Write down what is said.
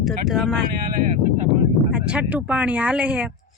તો અમારે આ છઠ્ઠું પાણી હાલે છે.